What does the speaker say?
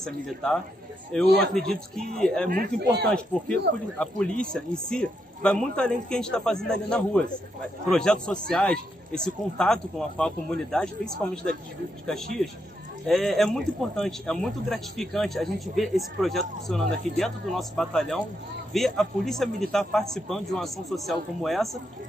Militar, eu acredito que é muito importante, porque a polícia em si vai muito além do que a gente está fazendo ali na rua. Projetos sociais, esse contato com a comunidade, principalmente daqui de Caxias, é muito importante, é muito gratificante a gente ver esse projeto funcionando aqui dentro do nosso batalhão, ver a Polícia Militar participando de uma ação social como essa.